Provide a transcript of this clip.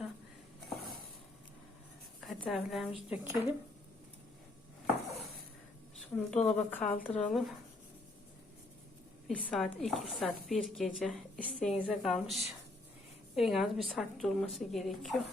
Kadayıflarımızı dökelim. Sonra dolaba kaldıralım. Bir saat, 2 saat, bir gece isteğinize kalmış. En az bir saat durması gerekiyor.